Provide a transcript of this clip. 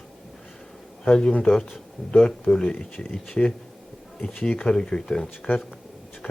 Helyum 4, 4 bölü 2, 2, 2'yi karekökten çıkar.